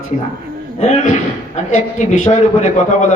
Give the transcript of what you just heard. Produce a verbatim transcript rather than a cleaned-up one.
না। আমি একটি বিষয়ের উপরে কথা বলা।